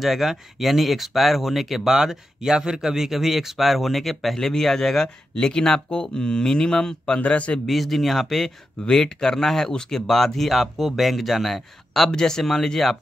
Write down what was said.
जाएगा, यानी एक्सपायर होने के बाद या फिर कभी कभी एक्सपायर होने के पहले भी आ जाएगा। लेकिन आपको मिनिमम 15 से 20 दिन यहाँ पे वेट करना है, उसके बाद ही आपको बैंक जाना है। अब जैसे मान लीजिए आप।